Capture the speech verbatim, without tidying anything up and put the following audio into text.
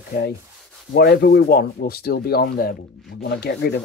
Okay, whatever we want will still be on there, but we're gonna get rid of